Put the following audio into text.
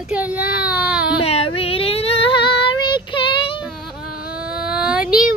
Married in a hurricane.